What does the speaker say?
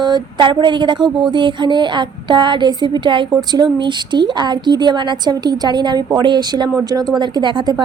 তারপরে এদিকে দেখো বৌদি এখানে একটা রেসিপি ট্রাই করছিল মিষ্টি, আর কি দিয়ে বানাচ্ছে আমি ঠিক জানি না, আমি পরে এসেছিলাম ওর জন্য তোমাদেরকে দেখাতে।